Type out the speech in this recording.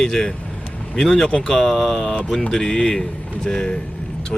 이제 민원여권과 분들이 이제.